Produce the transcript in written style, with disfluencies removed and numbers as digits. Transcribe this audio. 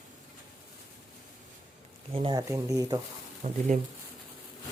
Lagay natin dito. Madilim.